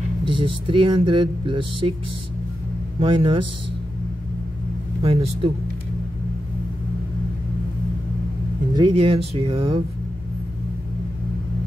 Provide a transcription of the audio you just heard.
This is 300 plus 6 minus 2. In radians, we have